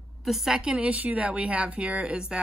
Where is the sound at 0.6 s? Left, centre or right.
Centre.